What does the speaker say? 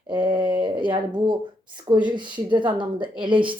Yani bu psikolojik şiddet anlamında eleştiri.